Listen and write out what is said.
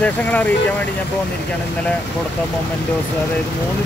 വിശേഷങ്ങൾ അറിയിക്കാൻ വേണ്ടി ഞാൻ ഇപ്പോൾ വന്നിരിക്കുകയാണ്. ഇന്നലെ കൊടുത്ത മൊമെൻറ്റോസ്, അതായത് 3